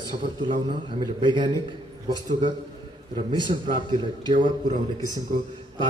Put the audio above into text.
सफल तुल्याउन हामीले वैज्ञानिक, वस्तुगत र मिसन प्राप्तिलाई टेवा पुर्याउने किसिमको।